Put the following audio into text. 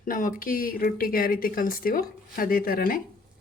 ನಾವು ಅಕ್ಕಿ ರೊಟ್ಟಿಗೆ ಯಾವ ರೀತಿ ಕಲಿಸ್ತೀವೋ ಅದೇ ಥರನೇ.